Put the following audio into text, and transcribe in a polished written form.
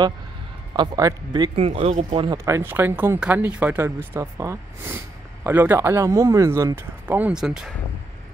Auf Altenbeken, Eurobahn hat Einschränkungen, kann nicht weiter in Vista fahren, weil Leute aller Mummeln sind, bauen sind.